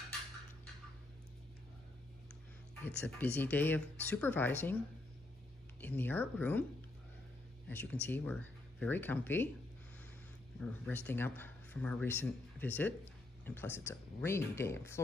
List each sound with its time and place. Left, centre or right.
2.8 s speech: centre
5.8 s speech: centre
7.6 s speech: centre
10.6 s speech: centre